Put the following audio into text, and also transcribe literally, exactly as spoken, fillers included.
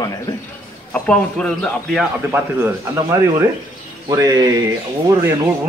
இது அப்பாவும் தூரம் வந்து அப்படியா அப்படி பார்த்துக்கிறாரு. அந்த மாதிரி ஒரு ஒரு ஒவ்வொருடைய நூ.